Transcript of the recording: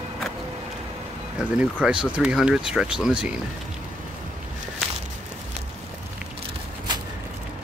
Have the new Chrysler 300 stretch limousine.